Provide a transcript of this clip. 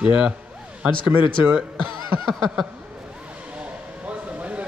Yeah, I just committed to it.